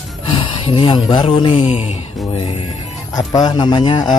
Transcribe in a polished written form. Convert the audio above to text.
Ini yang baru nih. Wih, apa namanya?